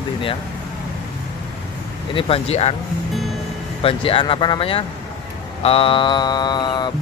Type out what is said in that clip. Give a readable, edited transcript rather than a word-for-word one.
Ini ya. Ini bancian. Bancian apa namanya?